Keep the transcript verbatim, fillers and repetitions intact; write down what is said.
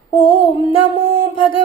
ഓം നമോ.